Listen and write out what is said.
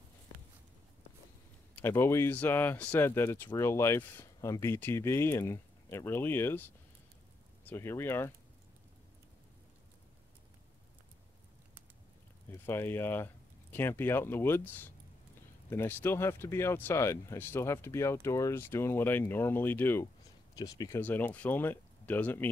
I've always said that it's real life on BTB, and it really is. So here we are. If I can't be out in the woods, then I still have to be outside. I still have to be outdoors doing what I normally do. Just because I don't film it doesn't mean